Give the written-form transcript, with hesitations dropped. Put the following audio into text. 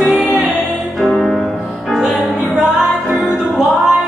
Let me ride through the wire.